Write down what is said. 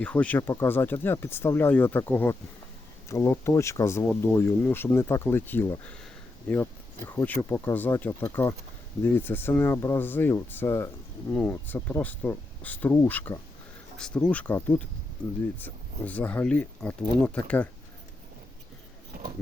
І хочу показати, от я підставляю такого лоточка з водою, ну, щоб не так летіло. І от хочу показати, отака, дивіться, це не абразив, це, ну, це просто стружка. Стружка, а тут, дивіться, взагалі, от воно таке.